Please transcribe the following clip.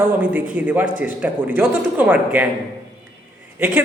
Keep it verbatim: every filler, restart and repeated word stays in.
আমি দেখিয়ে দেওয়ার চেষ্টা করি যতটুকু আমার জ্ঞান। এক্ষেত্রে।